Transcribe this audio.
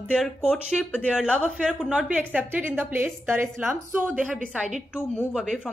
Their courtship, their love affair could not be accepted in the place Dar es Salaam, so they have decided to move away from